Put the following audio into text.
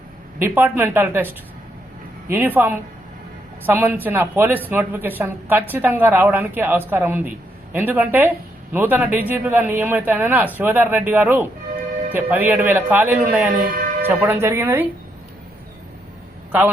Departmental test uniform సంబంధించిన police notification ఖచ్చితంగా రావడానికి ఆస్కారం ఉంది. ఎందుకంటే నూతన డీజీపీగా నియమితమైన శివధర్ రెడ్డి గారు 17,000 ఖాళీలు ఉన్నాయని చెప్పడం జరిగినది. కావున.